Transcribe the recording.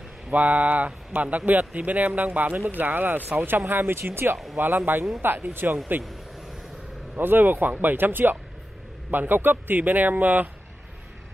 Và bản đặc biệt thì bên em đang bán với mức giá là 629 triệu và lăn bánh tại thị trường tỉnh nó rơi vào khoảng 700 triệu. Bản cao cấp thì bên em